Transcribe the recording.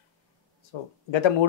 so గత 3